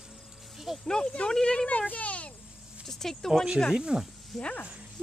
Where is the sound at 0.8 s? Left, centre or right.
Centre.